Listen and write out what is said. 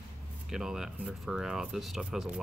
Get all that underfur out. This stuff has a